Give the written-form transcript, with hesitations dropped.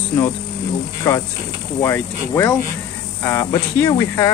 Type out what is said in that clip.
not cut quite well, but here we have.